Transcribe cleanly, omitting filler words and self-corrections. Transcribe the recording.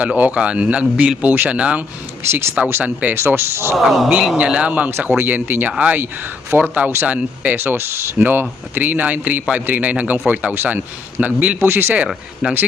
Caloocan, nag-bill po siya ng 6,000 pesos. Ang bill niya lamang sa kuryente niya ay 4,000 pesos, no? 39, 35, 39 hanggang 4,000. Nag-bill po si sir ng